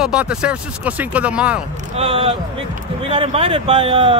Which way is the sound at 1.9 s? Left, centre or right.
Right.